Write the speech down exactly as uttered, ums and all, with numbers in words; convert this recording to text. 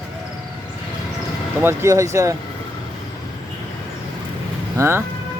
তোমার কি হয়েছে? হ্যাঁ?